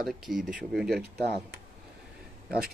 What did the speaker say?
Aqui, deixa eu ver onde era que tava. Eu acho que